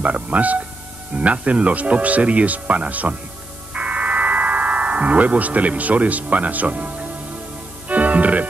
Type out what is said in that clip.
Mask nacen los Top Series Panasonic. Nuevos televisores Panasonic.